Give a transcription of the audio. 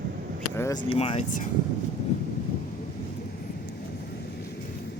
Вже знімається.